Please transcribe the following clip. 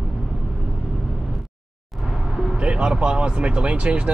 Okay, autopilot wants to make the lane change